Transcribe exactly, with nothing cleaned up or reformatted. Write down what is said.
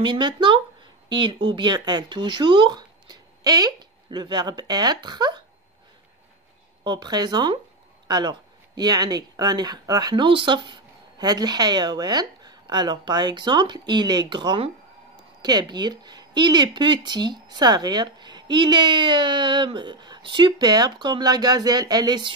Maintenant, il ou bien elle toujours, et le verbe être au présent. Alors, يعني راني راح نوصف هذا الحيوان. Alors, par exemple, il est grand, كبير, il est petit, صغير, il est euh, superbe comme la gazelle, elle est.